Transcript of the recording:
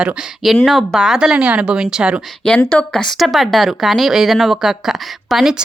ఎన్నో బాధలని అనుభవించారు, ఎంతో కష్టపడ్డారు. కానీ ఏదైనా ఒక పని.